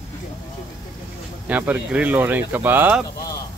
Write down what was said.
यहाँ पर ग्रिल हो रहे हैं कबाब।